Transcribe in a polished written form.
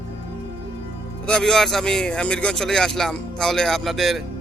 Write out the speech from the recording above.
তো ভিউয়ার্স, আমি মীরগঞ্জ চলে আসলাম। তাহলে আপনাদের